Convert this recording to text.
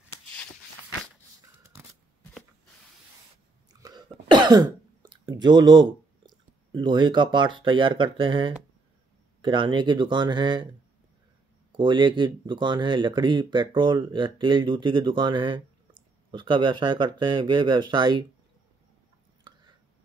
जो लोग लोहे का पार्ट्स तैयार करते हैं, किराने की दुकान है, कोयले की दुकान है, लकड़ी, पेट्रोल या तेल जूते की दुकान है, उसका व्यवसाय करते हैं, वे व्यवसायी।